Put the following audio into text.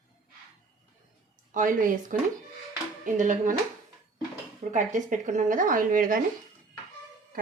Oil వేసుకొని ఇందులోకి మనం ఇప్పుడు కట్ చేసి పెట్టుకున్నాం కదా, ఆయిల్ వేడగానే.